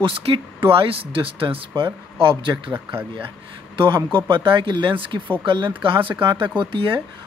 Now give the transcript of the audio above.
उसकी twice distance पर object रखा गया है। तो हमको पता है कि लेंस की फोकल लेंथ कहाँ से कहाँ तक होती है?